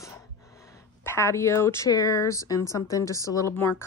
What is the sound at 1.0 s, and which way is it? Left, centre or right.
Speech, left.